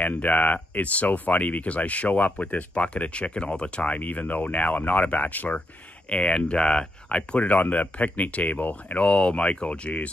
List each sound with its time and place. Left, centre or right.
0.0 s speech: left
6.0 s speech: left
7.3 s speech: left
9.0 s speech: left